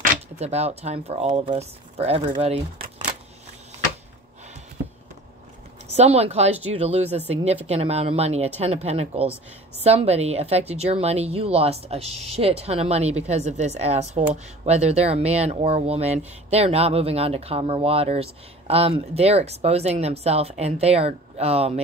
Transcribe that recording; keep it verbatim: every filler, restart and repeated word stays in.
It's about time for all of us, for everybody. Someone caused you to lose a significant amount of money, a Ten of Pentacles. Somebody affected your money. You lost a shit ton of money because of this asshole, whether they're a man or a woman. They're not moving on to calmer waters. Um, they're exposing themselves, and they are, oh man.